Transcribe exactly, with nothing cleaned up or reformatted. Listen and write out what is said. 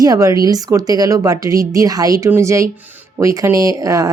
আবার রিলস করতে গেল, বাট ঋদ্ধির হাইট অনুযায়ী ওইখানে।